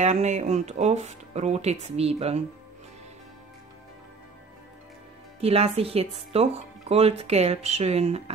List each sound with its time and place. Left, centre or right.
0.0 s speech: right
5.4 s speech: centre